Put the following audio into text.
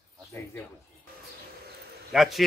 De exemplu. Dar ce?